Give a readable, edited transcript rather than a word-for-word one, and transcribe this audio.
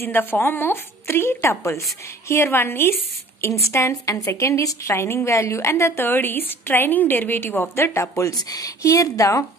In the form of three tuples. Here one is instance and second is training value and the third is training derivative of the tuples. Here the